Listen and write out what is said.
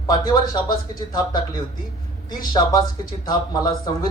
पाठीवर शाबासकीची थाप टाकली होती. ती शाबासकीची थाप मला संविधान.